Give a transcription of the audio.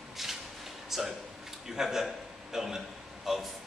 So you have that element of